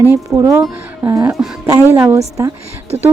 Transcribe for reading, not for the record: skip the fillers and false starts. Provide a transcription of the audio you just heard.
মানে পুরো কাহিল অবস্থা। তো।